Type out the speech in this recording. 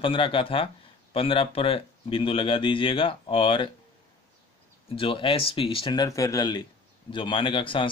15 का था, 15 पर बिंदु लगा दीजिएगा। और जो SP standard parallelly जो मानक अक्षांश।